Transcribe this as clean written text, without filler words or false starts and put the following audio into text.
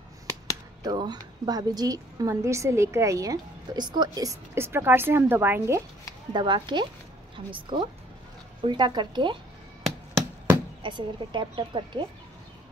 तो भाभी जी मंदिर से लेकर आई हैं। तो इसको इस प्रकार से हम दबाएंगे, दबा के हम इसको उल्टा करके ऐसे करके टैप टैप करके।